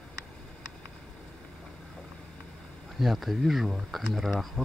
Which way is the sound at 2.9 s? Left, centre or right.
Centre.